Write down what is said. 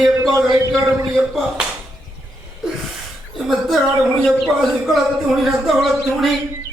Muniyappa, கலைக்காடு Muniyappa, மெத்தகாடு Muniyappa, சிங்களத்து Muni, நத்தகுலத்து Muni.